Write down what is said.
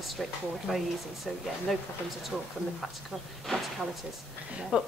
Straightforward, very easy. So yeah, no problems at all from the practicalities. Yeah. Well,